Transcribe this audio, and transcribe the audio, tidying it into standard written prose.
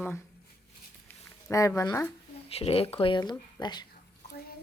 Ver bana. Şuraya koyalım. Ver. Koyalım.